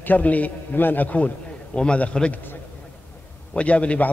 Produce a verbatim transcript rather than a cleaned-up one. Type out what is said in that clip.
ذكرني بمن أكون وماذا خلقت، وجاب لي بعض.